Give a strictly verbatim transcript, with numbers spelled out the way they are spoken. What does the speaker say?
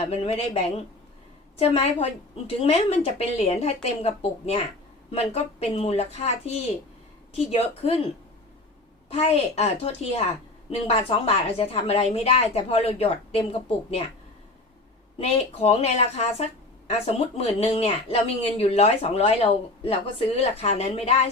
มันไม่ได้แบงค์ ใช่ไหมพอถึงแม้มันจะเป็นเหรียญถ้าเต็มกระปุกเนี่ย มันก็เป็นมูลค่าที่ ที่เยอะขึ้น ไพ่เอ่อโทษทีค่ะหนึ่งบาทสองบาทอาจจะทำอะไรไม่ได้ แต่พอเราหยอดเต็มกระปุกเนี่ย ในของในราคาสักสมมติหมื่นหนึ่งเนี่ย เรามีเงินอยู่ร้อยสองร้อยเราเราก็ซื้อราคานั้นไม่ได้